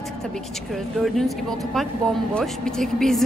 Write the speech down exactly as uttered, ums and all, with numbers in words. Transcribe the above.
Tabii ki çıkıyoruz. Gördüğünüz gibi otopark bomboş. Bir tek biz.